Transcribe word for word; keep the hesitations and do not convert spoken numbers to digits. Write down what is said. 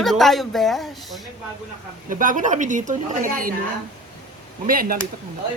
Na tayo, Besh. Nagbago na kami. Nagbago na kami dito, hindi kami nag-iinom. Mamaya na, lipat muna.